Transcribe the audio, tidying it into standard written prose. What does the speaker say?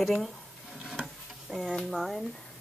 And mine.